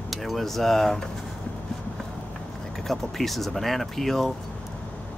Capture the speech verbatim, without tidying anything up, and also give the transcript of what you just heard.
There was uh, like a couple pieces of banana peel.